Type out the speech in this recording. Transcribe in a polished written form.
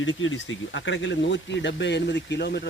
Idukki district. అక్కడికి వెళ్ళి 178 kilometre.